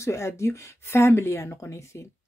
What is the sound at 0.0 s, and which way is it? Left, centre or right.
Speech, left.